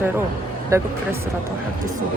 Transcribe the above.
대로 레그 프레스라도 하겠습니다.